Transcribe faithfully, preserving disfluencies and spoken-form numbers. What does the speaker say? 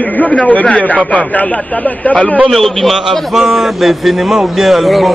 Papa, album ekobima avant baévénement ou bien album?